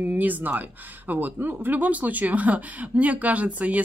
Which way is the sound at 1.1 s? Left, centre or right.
Right.